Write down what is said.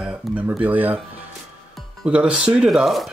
Memorabilia. We've got a suited up.